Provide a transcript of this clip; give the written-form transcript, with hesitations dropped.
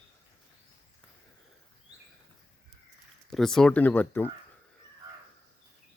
റിസോർട്ടിന് പറ്റും.